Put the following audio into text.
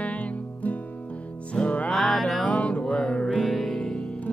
So I don't worry.